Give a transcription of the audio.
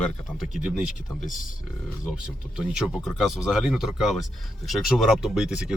Там такі дрібнички там десь зовсім. Тобто нічого по каркасу взагалі не торкалось. Так що якщо ви раптом боїтесь якихось